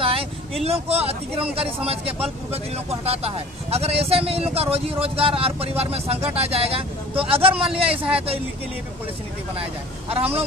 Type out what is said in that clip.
है, इन लोगों को अतिक्रमणकारी समझ के बलपूर्वक इन लोगों को हटाता है। अगर ऐसे में इन लोगों का रोजी रोजगार और परिवार में संकट आ जाएगा, तो अगर मान लिया ऐसा है तो इनके लिए भी पुलिस नीति बनाया जाए। और हम लोग।